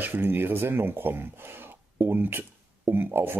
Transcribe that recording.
In ihre Sendung kommen. Und um auf